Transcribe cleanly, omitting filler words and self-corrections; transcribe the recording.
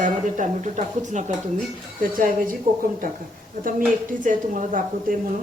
त्यामध्ये टोमॅटो टाकूच नका तुम्ही, त्याच्याऐवजी कोकम टाका. आता मी एकटीच आहे, तुम्हाला दाखवते म्हणून.